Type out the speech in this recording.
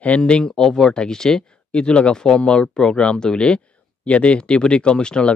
handing over thakise. Etu laga formal program tu hoile yate Deputy Commissioner laga.